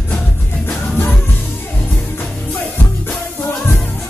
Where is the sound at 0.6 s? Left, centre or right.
Left.